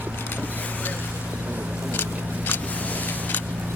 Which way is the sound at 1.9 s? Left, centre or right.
Left.